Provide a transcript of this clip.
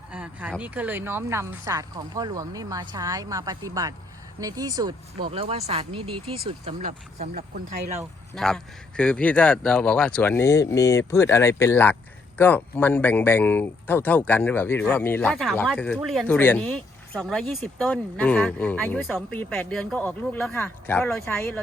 ค่ะ ครับ นี่ก็เลยน้อมนำศาสตร์ของพ่อหลวงนี่มาใช้มาปฏิบัติ ในที่สุดบอกแล้วว่าศาสตร์นี้ดีที่สุดสำหรับคนไทยเรานะคะ ครับ คือพี่ถ้าเราบอกว่าสวนนี้มีพืชอะไรเป็นหลัก ก็มันแบ่งๆเท่าๆกันหรือเปล่าพี่หรือว่ามีหลัก ถ้าถามว่า หลักก็คือ ทุเรียน ทุเรียน สวนนี้ 220 ต้นนะคะ อายุ 2 ปี 8 เดือนก็ออกลูกแล้วค่ะ ครับ เพราะเราใช้เรา